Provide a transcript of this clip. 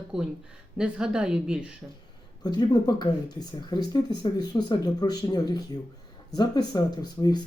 Не згадаю більше. Потрібно покаятися, хреститися в Ісуса для прощення гріхів, записати в своїх